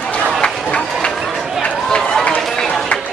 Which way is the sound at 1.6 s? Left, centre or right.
Left.